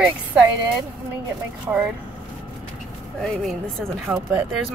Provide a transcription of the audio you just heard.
Excited. Let me get my card. I mean, this doesn't help, but there's